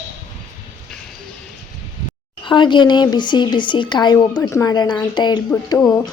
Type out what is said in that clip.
ಹಾಗೆಯೇ ಬಿಸಿ ಬಿಸಿ ಕಾಯಿ ಒಬ್ಬಟ್ಟು ಮಾಡೋಣ ಅಂತ ಹೇಳ್ಬಿಟ್ಟು.